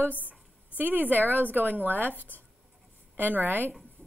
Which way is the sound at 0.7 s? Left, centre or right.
Right.